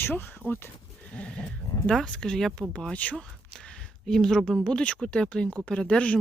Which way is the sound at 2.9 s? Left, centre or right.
Left.